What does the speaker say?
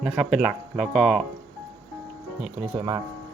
นะครับเป็นหลักแล้วก็ นี่ตัวนี้สวยมาก